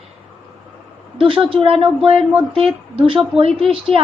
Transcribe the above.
294-এর মধ্যে 235টি।